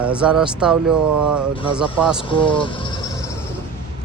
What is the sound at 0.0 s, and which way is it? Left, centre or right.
Speech, centre.